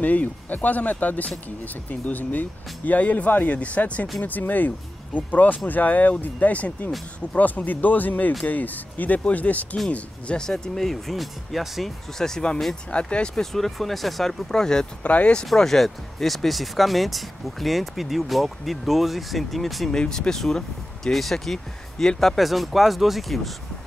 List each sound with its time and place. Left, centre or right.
0.0 s speech: left
10.4 s speech: centre
12.2 s speech: centre
12.9 s speech: left
13.3 s speech: centre
15.0 s speech: left
15.4 s speech: centre
19.9 s speech: centre